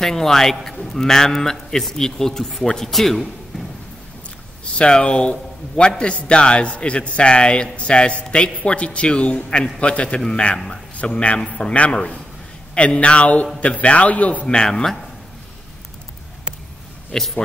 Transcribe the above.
Like mem is equal to 42. So what this does is it says take 42 and put it in mem. So mem for memory. And now the value of mem is 42.